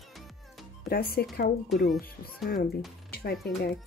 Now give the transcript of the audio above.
Pra secar o grosso, sabe? A gente vai pegar aqui.